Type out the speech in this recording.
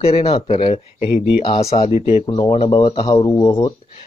කෙරෙන අතර එහිදී ආසාදිතයෙකු නොවන බව තහවුරු වුවහොත්.